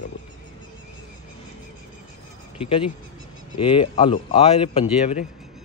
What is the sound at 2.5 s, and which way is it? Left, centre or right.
Speech, centre.